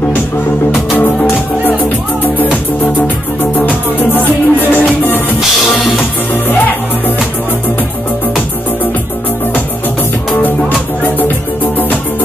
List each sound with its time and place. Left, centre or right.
2.2 s music: left